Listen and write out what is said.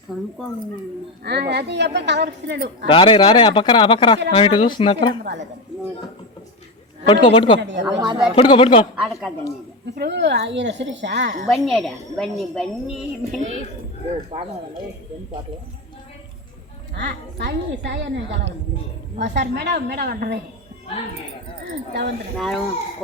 అది ఈ అబ్బాయి కలవరిస్తున్నాడు. రారే రారే, ఆ పక్కరా, ఆ పక్కరా. ఆమె ఇటు చూస్తుంది అట్రా. పట్టుకో పట్టుకో పట్టుకో పట్టుకో. ఆడకదండి. ఇప్పుడు ఈయన సురేష. బన్నీడా బన్నీ బన్నీ బన్నీ. సాయి సాయి అని కలవరుస్తుంది. ఒకసారి మేడం మేడం అంటారు. మేడం.